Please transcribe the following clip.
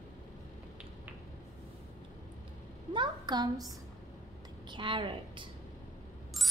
Now comes the carrot.